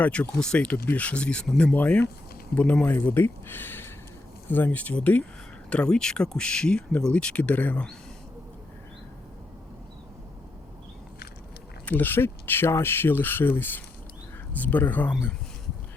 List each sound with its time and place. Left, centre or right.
0.0 s speech: centre
11.9 s speech: left